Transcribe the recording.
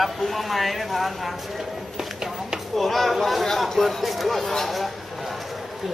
ปรุงมาใหม่ไม่ผ่านมา โอ้ ถ้าเปิด